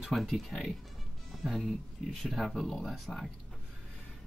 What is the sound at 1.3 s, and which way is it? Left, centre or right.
Music, centre.